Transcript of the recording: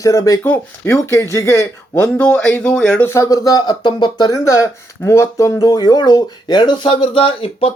ಇರಬೇಕು. UKಜಿಗೆ 1-5-2019ರಿಂದ 31-7-2020.